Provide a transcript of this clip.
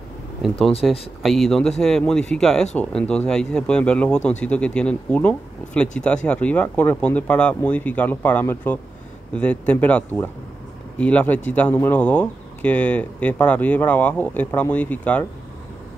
Entonces, ahí donde se modifica eso, entonces ahí se pueden ver los botoncitos que tienen uno, flechita hacia arriba, corresponde para modificar los parámetros de temperatura. Y la flechita número 2, que es para arriba y para abajo, es para modificar.